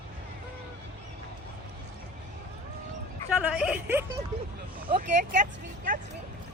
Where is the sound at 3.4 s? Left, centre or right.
Centre.